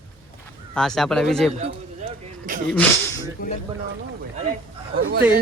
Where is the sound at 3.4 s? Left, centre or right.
Left.